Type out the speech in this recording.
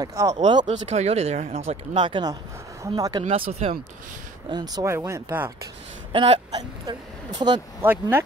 Like, oh, well, there's a coyote there. And I was like, I'm not gonna mess with him. And so I went back. And I for the, like, next